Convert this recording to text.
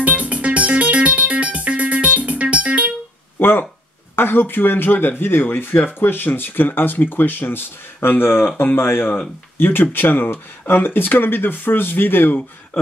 Well, I hope you enjoyed that video. If you have questions, you can ask me questions on my YouTube channel. And it's gonna be the first video.